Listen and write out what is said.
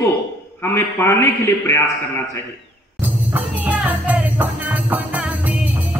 को हमें पाने के लिए प्रयास करना चाहिए। दुनिया कर कोना कोना में।